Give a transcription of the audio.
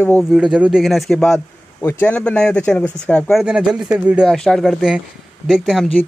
वो वीडियो जरूर देखना इसके बाद। और चैनल पर नए हो तो चैनल को सब्सक्राइब कर देना। जल्दी से वीडियो स्टार्ट करते हैं, देखते हैं हम जीत।